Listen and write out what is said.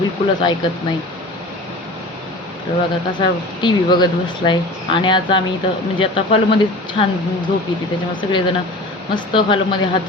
बिलकुलच ऐकत नाही. तर बघा कसा TV बघत बसलाय. आणि आज आम्ही इथं म्हणजे आता हॉलमध्ये छान झोप येते, त्याच्यामुळे सगळेजण मस्त हॉलमध्ये हात.